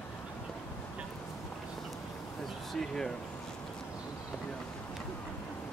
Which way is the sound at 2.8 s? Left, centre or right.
Centre.